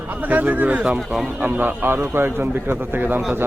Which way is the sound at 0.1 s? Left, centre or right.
Right.